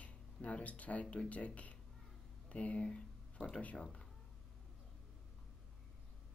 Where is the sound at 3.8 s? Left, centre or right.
Centre.